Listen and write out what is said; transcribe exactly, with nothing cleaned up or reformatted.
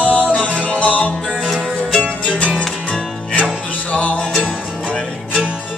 Longer in the song.